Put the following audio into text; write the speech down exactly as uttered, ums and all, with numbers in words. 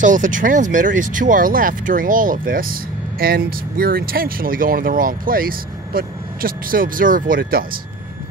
So the transmitter is to our left during all of this, and we're intentionally going to the wrong place, but just to observe what it does.